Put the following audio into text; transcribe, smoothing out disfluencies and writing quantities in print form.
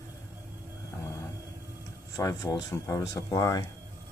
5 volts from power supply.